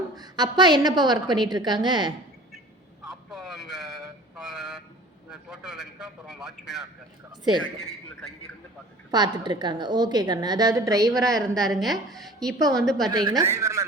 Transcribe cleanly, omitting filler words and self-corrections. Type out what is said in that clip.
அப்பா என்னப்பா ஒர்க் பண்ணிட்டு இருக்காங்க? அப்பா அங்க தோட்ட வேலைங்கக்கா, அப்புறம் வாட்ச்மேனா இருக்காருக்கா. சரி. அங்கே வீட்டுல தங்கி இருந்து பார்த்துட்டு. பார்த்துட்டு இருக்காங்க. ஓகே கண்ணு. அதாவது டிரைவராக இருந்தாருங்க. இப்போ வந்து பார்த்தீங்கன்னா டிரைவர்ல.